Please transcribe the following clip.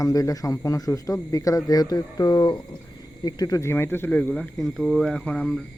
আলহামদুলিল্লাহ সম্পূর্ণ সুস্থ। বিকালে যেহেতু একটু একটু একটু ঝিমাইতেছিল এগুলো, কিন্তু এখন আমরা।